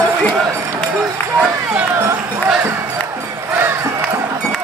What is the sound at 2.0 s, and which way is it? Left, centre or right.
Run, right.